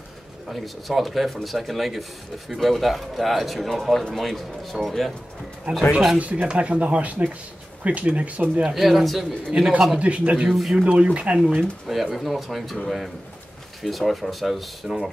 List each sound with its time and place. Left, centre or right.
0.5 s speech: centre
5.7 s speech: right
8.7 s speech: centre
9.9 s speech: right
11.9 s speech: centre